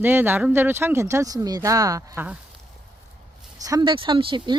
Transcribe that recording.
네, 나름대로 참 괜찮습니다. 331.